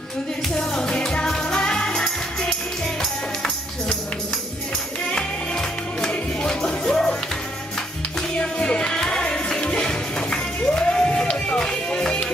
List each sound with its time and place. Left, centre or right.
0.6 s music: centre
5.9 s music: centre
8.4 s music: left